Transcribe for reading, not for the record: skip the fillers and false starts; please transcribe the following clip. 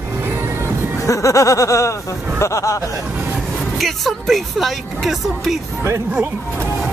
Get some beef, like, get some beef. And room.